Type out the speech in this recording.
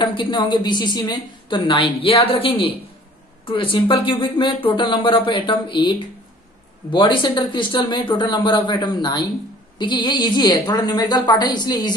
कितने होंगे बीसीसी में, तो 9। ये याद रखेंगे। सिंपल क्यूबिक में total number of atom 8, body centre crystal में total number of atom 9। देखिए ये इजी है, थोड़ा न्यूमेरिकल पार्ट है इसलिए इजी।